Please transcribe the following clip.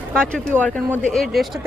কারচুপি ওয়ার্কের মধ্যে এই ড্রেসটাতে।